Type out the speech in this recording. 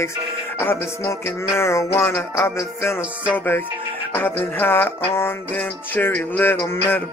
I've been smoking marijuana, I've been feeling so baked. I've been high on them cherry little metal.